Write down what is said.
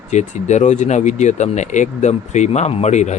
જેથી દરરોજના વીડિયો તમને એકદમ ફ્રીમાં મળી રહે.